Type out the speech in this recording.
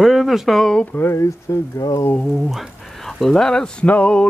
When there's no place to go, let it snow,